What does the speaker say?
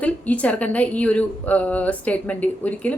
ഈ ചെറുക്കന്റെ ഈ ഒരു സ്റ്റേറ്റ്മെന്റ് ഒരിക്കലും.